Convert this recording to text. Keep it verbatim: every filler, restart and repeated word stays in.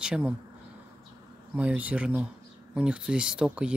Зачем им мое зерно? У них здесь столько.